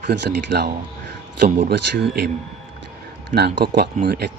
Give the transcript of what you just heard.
เพื่อนสนิทเรา สมมุติว่าชื่อเอ็ม นางก็กวักมือเอ็ก